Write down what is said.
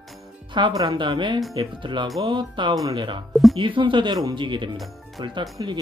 Top을 한 다음에 left를 하고 down을 해라. 이 순서대로 움직이게 됩니다. 그걸 딱 클릭해.